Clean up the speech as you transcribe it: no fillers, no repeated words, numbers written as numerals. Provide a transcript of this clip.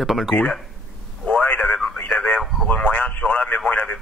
A pas mal couru. Ouais, il avait couru moyen ce jour-là, mais bon, il avait